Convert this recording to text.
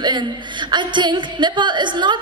In. I think Nepal is not